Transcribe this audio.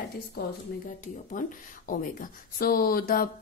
That is cos omega t upon omega. So the